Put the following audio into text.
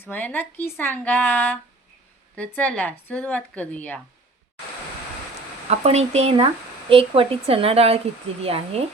नक्की सांगा. तर चला सुरुवात करूया. आपण इथे ना एक वाटी चणा डाळ घेतलेली आहे.